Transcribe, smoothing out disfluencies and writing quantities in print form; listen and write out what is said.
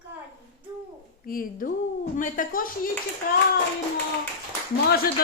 Йду. Іду. Ми також її чекаємо. Може, до